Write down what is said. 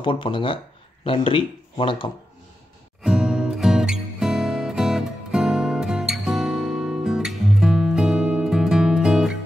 Support பண்ணுங்கள். நன்றி, வணக்கம்.